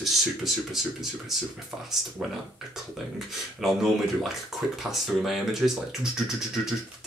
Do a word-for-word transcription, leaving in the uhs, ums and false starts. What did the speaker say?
Super, super, super, super, super fast when I'm culling, and I'll normally do like a quick pass through my images, like.